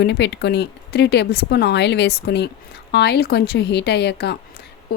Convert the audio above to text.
నూనె పెట్టుకుని 3 table spoon oil వేసుకుని, ఆయిల్ కొంచెం హీట్ అయ్యాక.